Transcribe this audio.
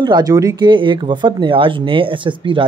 राजौरी के एक वफद ने आज नए SSP।